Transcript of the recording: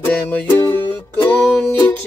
でも言うこんにち。